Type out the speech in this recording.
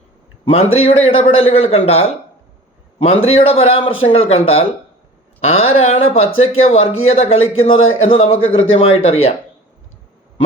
മന്ത്രിയുടെ ഇടപെടലുകൾ കണ്ടാൽ, മന്ത്രിയുടെ പരാമർശങ്ങൾ കണ്ടാൽ ആരാണ് പച്ചയ്ക്ക് വർഗീയത കളിക്കുന്നത് എന്ന് നമുക്ക് കൃത്യമായിട്ടറിയാം.